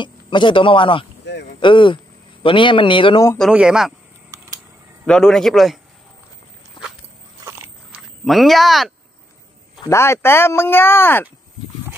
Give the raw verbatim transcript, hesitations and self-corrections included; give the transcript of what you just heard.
ไม่ใช่ตัวเมื่อวานวะ เออตัวนี้มันหนีตัวนู้นตัวนู้นใหญ่มาก เราดูในคลิปเลย มึงญาติ ได้แต้มมึงญาติ